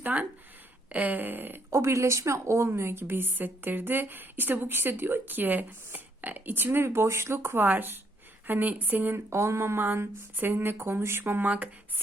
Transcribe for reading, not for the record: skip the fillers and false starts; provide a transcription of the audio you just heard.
O birleşme olmuyor gibi hissettirdi. İşte bu kişi de diyor ki içimde bir boşluk var. Hani senin olmaman, seninle konuşmamak,